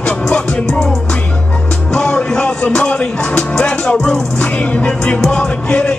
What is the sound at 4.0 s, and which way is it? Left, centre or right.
Music, centre.